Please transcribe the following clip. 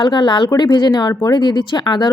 হালকা লাল করে ভেজে নেওয়ার পরে দিয়ে দিচ্ছি আদা।